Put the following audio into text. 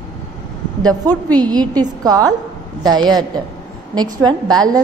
The food we eat is called diet. Next one, balance.